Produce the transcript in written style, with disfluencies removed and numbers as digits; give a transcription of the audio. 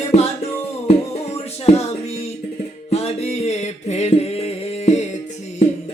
মানুষ আমি হারিয়ে ফেলেছি।